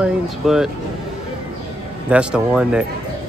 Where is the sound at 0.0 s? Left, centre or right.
Centre.